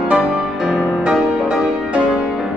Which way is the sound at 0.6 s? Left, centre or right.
Centre.